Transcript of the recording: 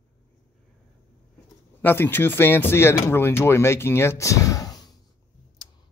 Nothing too fancy. I didn't really enjoy making it.